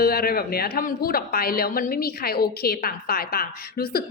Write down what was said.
อะไรแบบเนี้ยถ้ามันพูดออกไปแล้วมันไม่มีใครโอเคต่างฝ่ายต่างรู้สึก